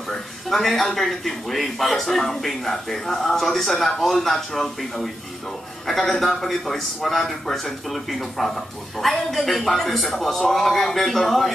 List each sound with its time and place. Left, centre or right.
0.1 s a man's voice: centre